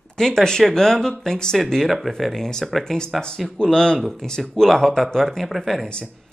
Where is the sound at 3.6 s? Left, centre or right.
Centre.